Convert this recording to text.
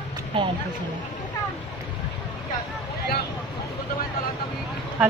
Ayan po sila.